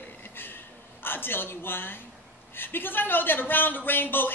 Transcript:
I'll tell you why. Because I know that around the rainbow,